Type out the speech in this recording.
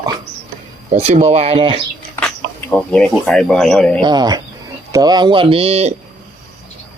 ก็สิบ่ว่านะ เขายังไม่คู่ขายบ่ให้เฮาเลย แต่ว่างวดนี้